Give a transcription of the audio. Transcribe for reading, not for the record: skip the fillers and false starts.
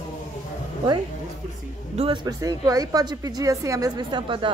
Oi? 2 por 5. 2 por 5? Aí pode pedir assim a mesma estampa